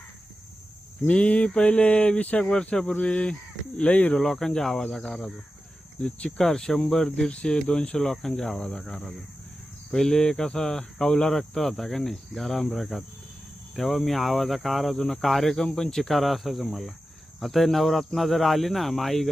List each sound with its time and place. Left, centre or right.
1.1 s speech: left
2.5 s speech: left
3.8 s speech: left
4.2 s cricket: centre
6.0 s speech: left
6.4 s cricket: centre
7.3 s speech: centre
7.9 s cricket: centre
11.3 s speech: centre
15.6 s cricket: centre
16.1 s speech: centre